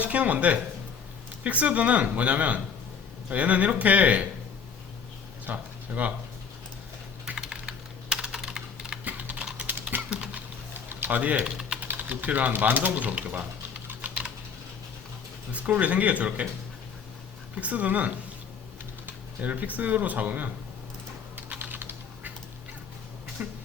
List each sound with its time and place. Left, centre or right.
0.0 s speech: right
5.5 s speech: right
7.3 s computer keyboard: centre
9.0 s typing: right
10.1 s a sound: centre
10.8 s a sound: right
11.4 s typing: centre
11.8 s typing: right
15.5 s speech: right
17.6 s speech: right
21.5 s typing: right
23.4 s a sound: right